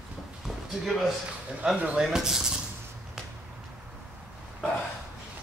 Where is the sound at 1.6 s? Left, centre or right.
Centre.